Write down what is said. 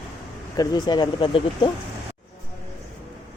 ఇక్కడ చూసారు ఎంత పెద్ద గుత్తో.